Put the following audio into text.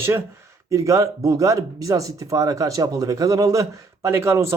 Bir Bulgar Bizans ittifakına karşı yapıldı ve kazanıldı. Palekanon.